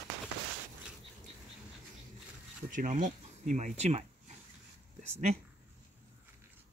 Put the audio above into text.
こちらも今1枚ですね。